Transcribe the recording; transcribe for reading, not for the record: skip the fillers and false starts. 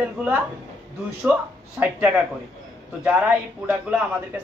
গুলা 260 টাকা করে। তো যারা এই প্রোডাক্টগুলো আমাদের কাছে।